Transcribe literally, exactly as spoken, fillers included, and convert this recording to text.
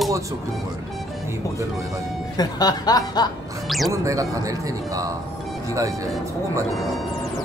호그와트 쇼핑몰 이 모델로 해가지고 돈은 내가 다 낼 테니까 네가 이제 속옷만 입으라고.